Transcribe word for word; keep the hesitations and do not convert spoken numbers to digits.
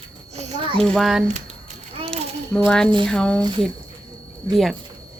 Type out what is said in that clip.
มื้อวาน มื้อวานนี้เฮาเฮ็ดเวียก